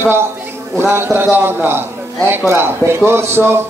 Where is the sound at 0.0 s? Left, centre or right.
Right.